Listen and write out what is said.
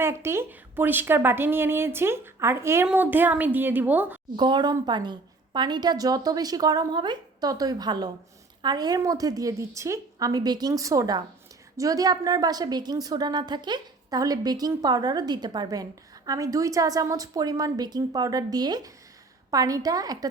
একটি পরিষ্কার বাটি নিয়ে নিয়েছি, আর এর মধ্যে আমি দিয়ে দিব গরম পানি। পানিটা যত বেশি গরম হবে ততই ভালো। আর এর মধ্যে দিয়ে দিচ্ছি আমি বেকিং সোডা। যদি আপনার বাসায় বেকিং সোডা না থাকে তাহলে বেকিং পাউডারও দিতে পারবেন। আমি 2 চা চামচ পরিমাণ বেকিং পাউডার দিয়ে পানিটা একটা